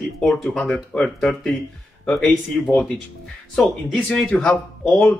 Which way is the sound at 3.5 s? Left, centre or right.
Centre.